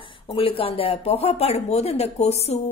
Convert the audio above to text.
உங்களுக்கு அந்த புகைப்படும் போது அந்த கொசு